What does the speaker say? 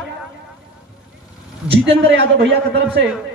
जितेंद्र यादव भैया की तरफ से।